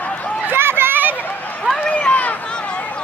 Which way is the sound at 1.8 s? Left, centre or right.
Left.